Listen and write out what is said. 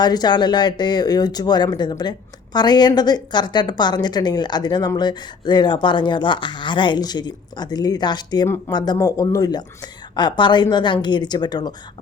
ഒരു ചാനലായിട്ട് യോജിച്ച് പോരാൻ പറ്റുന്നത്. പിന്നെ പറയേണ്ടത് കറക്റ്റായിട്ട് പറഞ്ഞിട്ടുണ്ടെങ്കിൽ അതിനെ നമ്മൾ പറഞ്ഞത് ആരായാലും ശരി, അതിൽ രാഷ്ട്രീയം മതമോ ഒന്നുമില്ല, പറയുന്നത് അംഗീകരിച്ചേ പറ്റുള്ളൂ.